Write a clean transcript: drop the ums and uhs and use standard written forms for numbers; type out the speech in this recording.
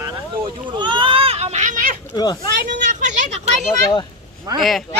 โลอยู่โล โอ้ เอามา มา 100 อะ คนเล็กกับค่อยนี่มา เออ